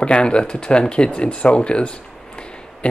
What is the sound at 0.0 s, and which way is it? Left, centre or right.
Speech, left.